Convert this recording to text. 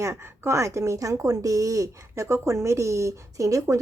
ก็อาจจะมีทั้งคนดี แล้วก็คนไม่ดี สิ่งที่คุณ